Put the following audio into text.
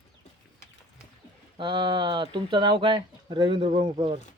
तुमचं नाव काय? रवींद्र बाबू पवार.